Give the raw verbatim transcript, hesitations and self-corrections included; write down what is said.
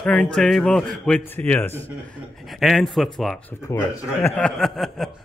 Turntable with, yes, and flip-flops, of course. That's right.